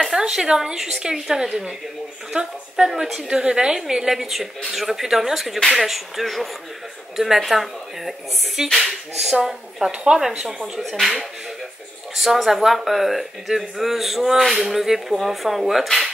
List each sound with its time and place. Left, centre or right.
0.0 s a woman's voice: centre
2.3 s speech: right
2.7 s a woman's voice: centre
9.8 s speech: right
10.9 s speech: centre
12.2 s speech: centre